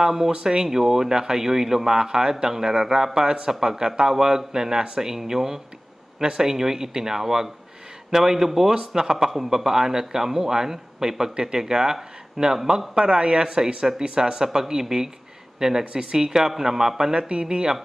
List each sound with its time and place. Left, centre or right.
0.0 s speech: centre
0.3 s speech: right
0.7 s speech: centre
2.0 s speech: right
6.2 s speech: right
6.5 s speech: centre
9.3 s speech: centre; by 16.2 s right
16.2 s speech: centre
17.1 s speech: right